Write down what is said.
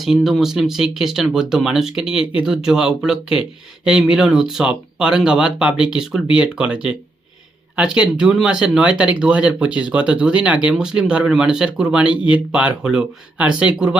হিন্দু, মুসলিম, শিখ, খ্রিস্টান, বৌদ্ধ মানুষকে নিয়ে ঈদুজ্জোহা উপলক্ষে এই মিলন উৎসব Aurangabad public school B Ed কলেজে। আজকে জুন মাসের 9 তারিখ 2025। গত দুদিন আগে মুসলিম ধর্মের মানুষের কুরবানি ঈদ পার হলো, আর সেই কুরবানি।